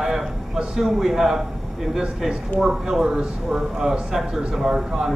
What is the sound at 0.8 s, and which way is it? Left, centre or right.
Speech, centre.